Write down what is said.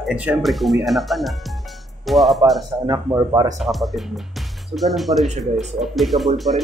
And syempre, kung may anak ka na, kuha ka para sa anak mo or para sa kapatid mo. So, ganun pa rin siya, guys. So, applicable pa rin.